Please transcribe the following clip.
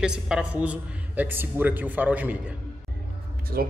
Esse parafuso é que segura aqui o farol de milha. Vocês vão